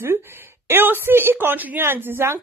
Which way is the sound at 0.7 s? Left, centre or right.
Right.